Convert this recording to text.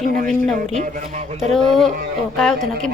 नवीन नवरी. तर काय होतं ना की.